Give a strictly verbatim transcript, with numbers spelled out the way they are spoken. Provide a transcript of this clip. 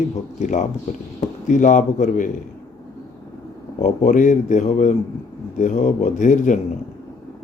ভক্তি লাভ করে। ভক্তি লাভ করবে অপরের দেহ দেহবধের জন্য।